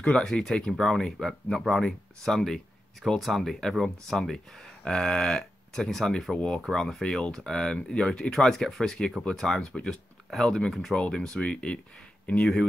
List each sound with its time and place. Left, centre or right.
0.2 s speech: centre
9.6 s speech: centre
9.8 s speech: centre
11.0 s speech: centre